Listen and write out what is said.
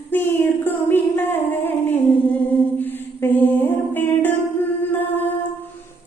നീർക്കുമിളകളിൽ വേർപെടുന്ന.